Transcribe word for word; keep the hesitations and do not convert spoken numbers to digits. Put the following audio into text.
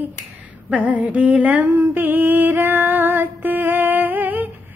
बड़ी लंबी रात है।